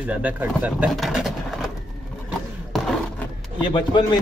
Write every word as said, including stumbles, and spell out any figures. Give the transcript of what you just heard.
ज्यादा खर्च करता है। ये बचपन में।